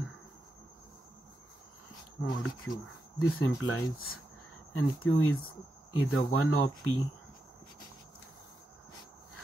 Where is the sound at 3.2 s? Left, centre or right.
Left.